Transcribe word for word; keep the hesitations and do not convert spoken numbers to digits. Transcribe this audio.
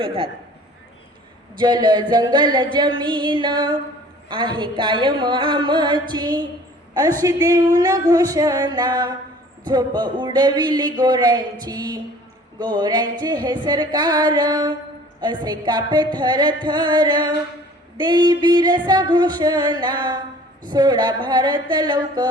विरोधात. जल जंगल जमीन आहे कायम आमची, अशी देऊन घोषणा झोप उडविली गोऱ्यांची. गोऱ्यांचे हे सरकार असे कापे थर थर, देई बिरसा घोषणा सोडा भारत लवकर.